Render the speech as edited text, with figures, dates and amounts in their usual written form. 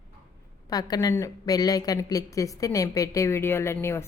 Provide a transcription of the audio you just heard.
పక్కన bell icon click చేస్తే నేను పెట్టే వీడియోలన్నీ వస్తాయి.